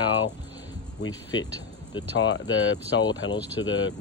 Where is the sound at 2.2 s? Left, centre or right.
Left.